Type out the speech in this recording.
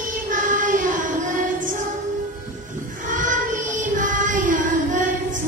माया गर्छौँ, हामी माया गर्छौँ।